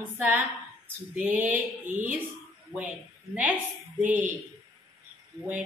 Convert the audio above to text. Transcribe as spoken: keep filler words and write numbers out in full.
Answer, today is Wednesday.